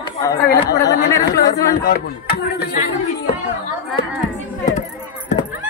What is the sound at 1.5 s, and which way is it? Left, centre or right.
Speech, left.